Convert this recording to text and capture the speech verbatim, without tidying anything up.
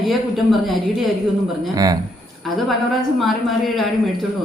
അരിയെ കുറ്റം പറഞ്ഞ അരിയുടെ ആയിരിക്കും എന്നും പറഞ്ഞ ആ. അത് പല പ്രാവശ്യം മാറി മാറി ഡാഡി മേടിച്ചോണ്ട്.